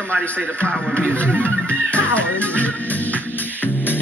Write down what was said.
Somebody say the power of music. Power.